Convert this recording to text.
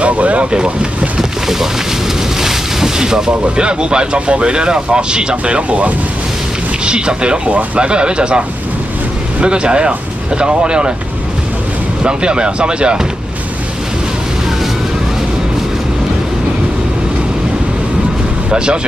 包过，我给过，给过，400包过，今仔牛排全部卖了了，吼，40块拢无啊，40块拢无啊。来，过来欲食啥？欲阁食彼啊？彼当好了呢？人点的啊，啥物食？来，小雪。